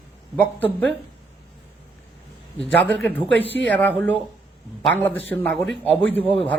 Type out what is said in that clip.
বক্তব্যে যাদেরকে ঢুকাইছি এরা হলো বাংলাদেশের নাগরিক, অবৈধভাবে।